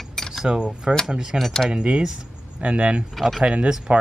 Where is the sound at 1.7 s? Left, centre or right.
Right.